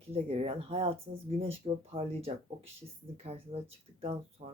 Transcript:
Şekilde geliyor. Yani hayatınız güneş gibi parlayacak o kişi sizin karşınıza çıktıktan sonra.